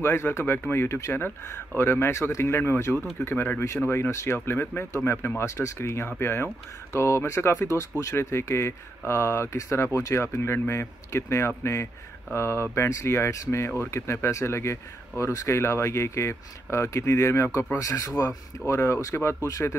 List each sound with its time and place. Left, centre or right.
0.0 s speech: left